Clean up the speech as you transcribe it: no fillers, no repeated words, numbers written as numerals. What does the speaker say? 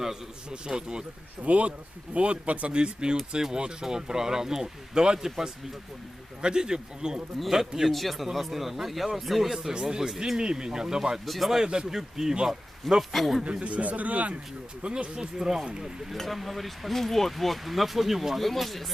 Что вот пацаны смеются, и вот шоу программа. Ну, давайте посмеемся. Хотите, ну, допью. Нет, нет, честно, вас не надо. Ну, я вам Юр, советую его вылить. Сними меня, давай. Честно. Давай я допью пиво на фоне, блядь. Странно. Да ну что странно, блядь. Сам говоришь, Ну вот, на фоне вас. Вы можете.